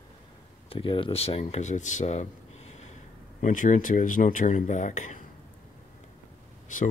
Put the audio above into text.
to get at this thing, because it's once you're into it, there's no turning back. So.